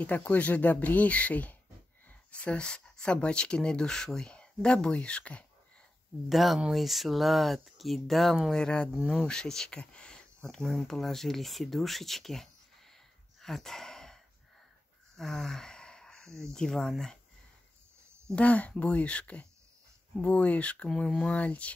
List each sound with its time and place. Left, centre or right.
0.0 s speech: left
6.2 s speech: centre
8.5 s speech: centre
13.4 s a sound: centre
16.5 s speech: centre
18.3 s speech: left
21.4 s speech: left